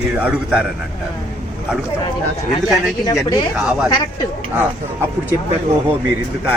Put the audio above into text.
అడుగుతారని అంటారు. అడుగుతాం, ఎందుకనంటే ఇవన్నీ కావాలి. కరెక్ట్. అప్పుడు చెప్పాక ఓహో మీరు ఎందుకు.